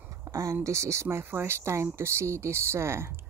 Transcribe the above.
And this is my first time to see this.